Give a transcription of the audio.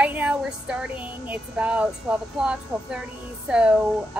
Right now we're starting, it's about 12 o'clock, 12:30, so